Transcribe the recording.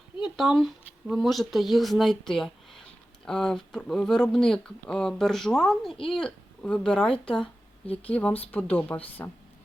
І там ви можете їх знайти. Виробник Бержуан, і вибирайте, який вам сподобався.